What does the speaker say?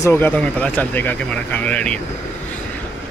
होगा तो हमें पता चल जाएगा कि हमारा खाना रेडी है।